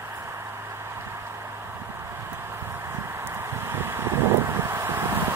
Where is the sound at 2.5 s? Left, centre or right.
Right.